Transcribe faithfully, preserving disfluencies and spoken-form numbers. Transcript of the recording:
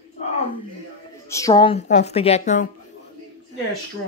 Um, Strong off the get-go? Yeah, strong.